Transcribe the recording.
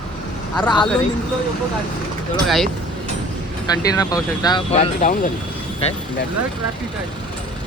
अरे आलो, निघलो, येतो गाडी. चलो गाईज, कंटेनर पाहू शकता. बॅटरी डाऊन झाली. काय? लय ट्रॅफिक आहे.